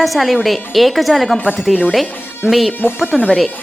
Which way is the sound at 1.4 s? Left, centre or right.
Centre.